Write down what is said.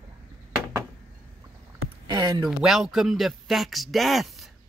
And welcome to Fex Death.